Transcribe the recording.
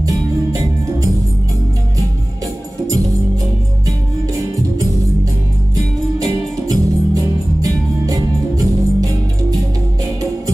(no speech)